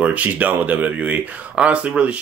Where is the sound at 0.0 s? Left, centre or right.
Centre.